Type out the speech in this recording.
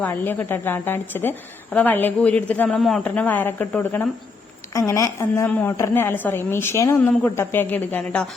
വള്ളിയൊക്കെ ഇട്ടിട്ടാണ് അടിച്ചത്. അപ്പോൾ വള്ളിയൊക്കെ ഊരി എടുത്തിട്ട് നമ്മൾ മോട്ടറിന് വയറൊക്കെ ഇട്ട് കൊടുക്കണം. അങ്ങനെ ഒന്ന് മോട്ടറിന് അല്ല സോറി മെഷീനൊന്നും കുട്ടപ്പയാക്കി എടുക്കാൻ കേട്ടോ.